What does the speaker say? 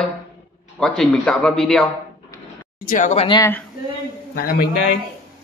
Quá trình mình tạo ra video. Xin chào các bạn nha, lại là mình đây.